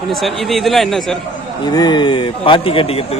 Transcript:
என்ன சார் இது? இதெல்லாம் என்ன சார்? இது பாத்தி கட்டிக்கிறதுக்கு.